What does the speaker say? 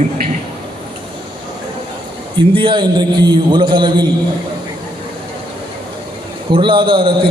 India இன்றைக்கு உலகளவில் பொருளாதாரத்தில்.